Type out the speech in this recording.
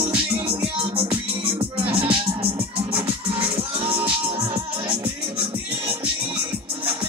Every breath. Why did you give me?